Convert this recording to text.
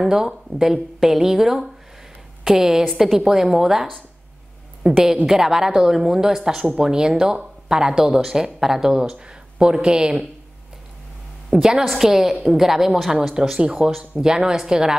Del peligro que este tipo de modas de grabar a todo el mundo está suponiendo para todos, ¿eh? Para todos. Porque ya no es que grabemos a nuestros hijos, ya no es que